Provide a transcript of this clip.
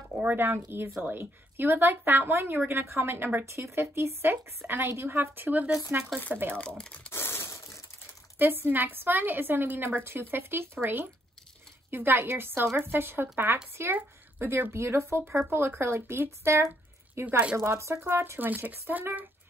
Or down easily. If you would like that one, you were going to comment number 256, and I do have two of this necklace available. This next one is going to be number 253. You've got your silver fish hook backs here with your beautiful purple acrylic beads there. You've got your lobster claw 2-inch extender.